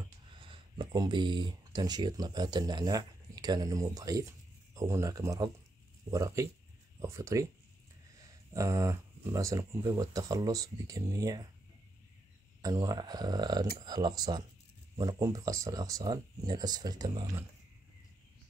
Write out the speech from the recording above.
نقوم بتنشيط نبات النعناع إن كان النمو ضعيف أو هناك مرض ورقي أو فطري. ما سنقوم به هو التخلص بجميع أنواع الأغصان، ونقوم بقص الأغصان من الأسفل تماما.